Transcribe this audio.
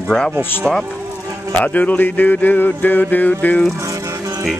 Gravel stop. A doodly doo doo doo doo doo.